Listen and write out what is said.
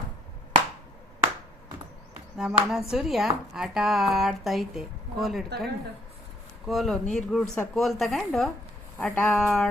ನಮ್ಮ ಅಣ್ಣ ಸೂರ್ಯ ಆಟ ಆಡ್ತೈತೆ ಕೋಲು ಹಿಡ್ಕೊಂಡು, ಕೋಲು ನೀರು ಗೂಡ್ಸೋ ಕೋಲು ತಗೊಂಡು ಆಟ.